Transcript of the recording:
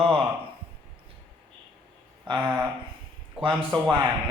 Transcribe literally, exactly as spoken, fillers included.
ความสว่าง